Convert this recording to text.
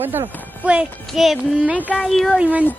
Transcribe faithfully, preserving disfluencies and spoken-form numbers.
Cuéntalo. Pues que me he caído y me han